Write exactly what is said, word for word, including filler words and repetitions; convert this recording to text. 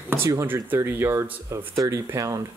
two hundred thirty yards of thirty pound.